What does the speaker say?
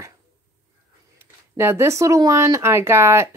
Now this little one I got